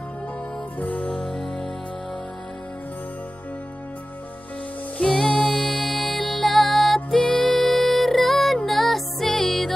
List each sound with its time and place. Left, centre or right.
0.7 s music: left
5.1 s music: centre
5.9 s music: centre
6.5 s music: centre